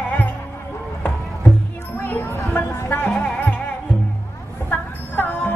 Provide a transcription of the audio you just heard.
น ชีวิตมันแสน ซับซ้อ